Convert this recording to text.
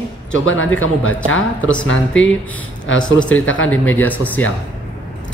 Coba nanti kamu baca, terus nanti suruh ceritakan di media sosial.